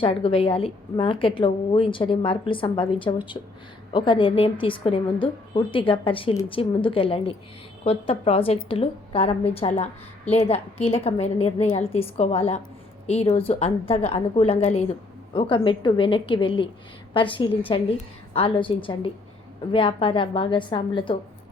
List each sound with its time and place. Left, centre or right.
0.0 s a woman's voice: left